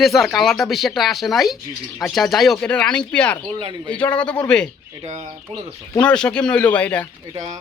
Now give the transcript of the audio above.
Sir কালারটা বেশি একটা আসে নাই। জি। আচ্ছা যাই হোক, এটা running pair. Full running ভাই। এই জোড়া কত পড়বে? এটা 1500। 1500 কেমন হইলো ভাই এটা? এটা।